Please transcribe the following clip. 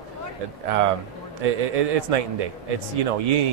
It's night and day. It's, you know, yin.